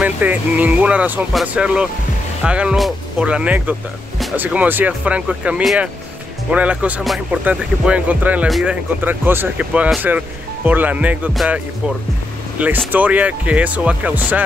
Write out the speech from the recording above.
Ninguna razón para hacerlo, háganlo por la anécdota. Así como decía Franco Escamilla, una de las cosas más importantes que pueden encontrar en la vida es encontrar cosas que puedan hacer por la anécdota y por la historia que eso va a causar.